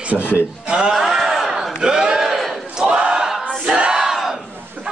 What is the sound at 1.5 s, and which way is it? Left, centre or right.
Battle cry, centre.